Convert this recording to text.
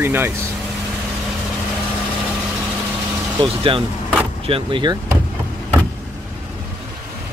Nice. Close it down gently here.